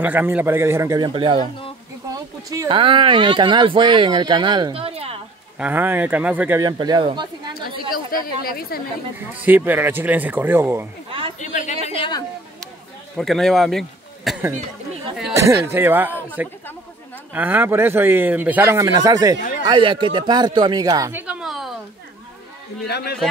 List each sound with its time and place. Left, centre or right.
0.0 s speech: centre
2.5 s speech: centre
5.6 s speech: centre
7.9 s speech: left
9.3 s speech: centre
11.1 s chatter: right
11.3 s a sound: left
13.2 s a man's voice: centre
15.6 s speech: centre
22.8 s speech: left